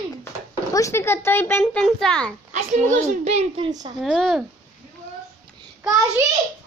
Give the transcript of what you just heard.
Pušti ga, to je Ben 10 sat. Aj snimi ga Ben 10 sat. Kaži!